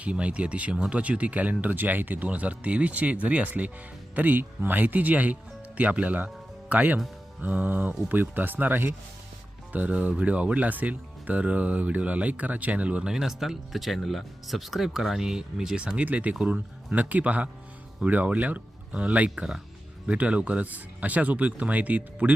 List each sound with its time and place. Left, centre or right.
0.0 s speech: right
9.7 s speech: right
16.6 s speech: right